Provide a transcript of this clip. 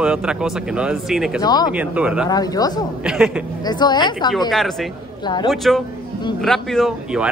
De otra cosa que no es cine, que es emprendimiento, ¿verdad? Maravilloso. Eso es. Hay que equivocarse mucho, rápido y barato.